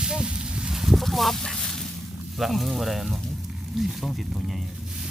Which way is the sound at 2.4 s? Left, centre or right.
Centre.